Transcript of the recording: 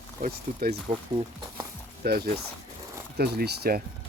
Choć tutaj z boku też jest, też liście.